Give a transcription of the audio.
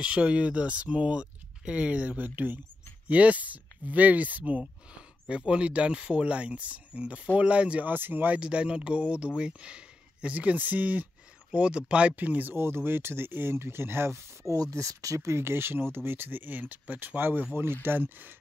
Show you the small area that we're doing. Yes, very small. We've only done 4 lines. In the 4 lines, you're asking why did I not go all the way? As you can see, all the piping is all the way to the end. We can have all this drip irrigation all the way to the end. But why we've only done